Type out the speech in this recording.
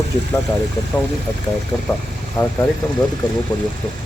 જેટલા કાર્યકર્તાઓની અટકાયત કરતા આ કાર્યક્રમ રદ કરવો પડ્યો હતો.